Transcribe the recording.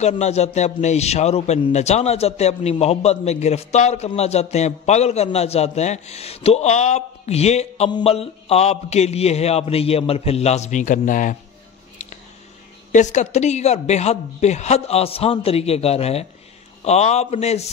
करना चाहते हैं, अपने इशारों पर नचाना चाहते हैं, अपनी मोहब्बत में गिरफ्तार करना चाहते हैं, पागल करना चाहते हैं, तो आप ये अमल आपके लिए है। आपने ये अमल फिर लाजमी करना है। इसका तरीक़ेकार बेहद बेहद आसान तरीक़ेकार है। आपने।